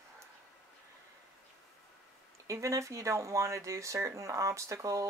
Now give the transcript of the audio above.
Even if you don't want to do certain obstacles,